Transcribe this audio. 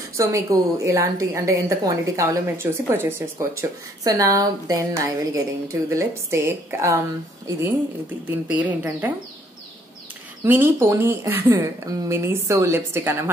So మీకు ఎలాంటి, అంటే ఎంత క్వాంటిటీ కావాలో మీరు చూసి పర్చేస్ చేసుకోవచ్చు. సో నా then I will get into the lipstick. ఇది దీని పేరు ఏంటంటే మినీ పోనీ మినీసో లిప్స్టిక్ అన్నమాట.